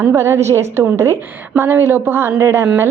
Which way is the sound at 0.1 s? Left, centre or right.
Right.